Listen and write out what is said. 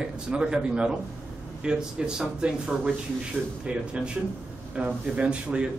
It's another heavy metal. It's something for which you should pay attention. Eventually,